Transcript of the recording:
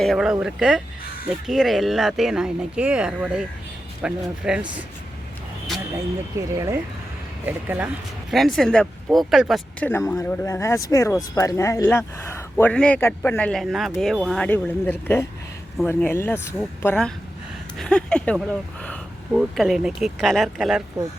எவ்வளோ இருக்குது இந்த கீரை எல்லாத்தையும் நான் இன்றைக்கி அறுவடை பண்ணுவேன் ஃப்ரெண்ட்ஸ். இந்த கீரைகளை எடுக்கலாம் ஃப்ரெண்ட்ஸ். இந்த பூக்கள் ஃபஸ்ட்டு நம்ம அறுவடை. காஷ்மீர் ரோஸ் பாருங்கள், எல்லாம் உடனே கட் பண்ணலைன்னா அப்படியே வாடி விழுந்திருக்கு. பாருங்க, எல்லாம் சூப்பராக எவ்வளோ பூக்கள் இன்றைக்கி கலர் கலர் பூ.